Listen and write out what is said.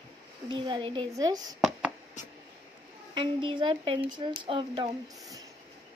These are erasers and these are pencils of Doms.